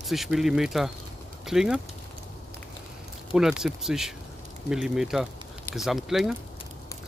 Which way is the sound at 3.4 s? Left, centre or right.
Centre.